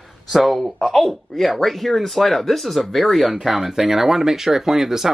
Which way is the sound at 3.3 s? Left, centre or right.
Centre.